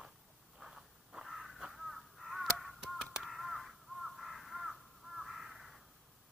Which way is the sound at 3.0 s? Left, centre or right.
Centre.